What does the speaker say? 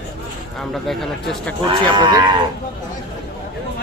আমরা দেখানোর চেষ্টা করছি আপনাদের।